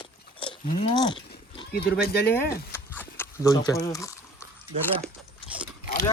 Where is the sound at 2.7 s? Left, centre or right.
Centre.